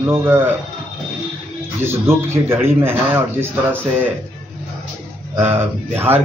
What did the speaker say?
लोग जिस दुख की घड़ी में हैं और जिस तरह से बिहार।